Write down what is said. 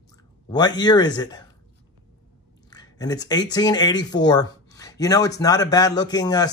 What year is it? And it's 1884. You know, it's not a bad looking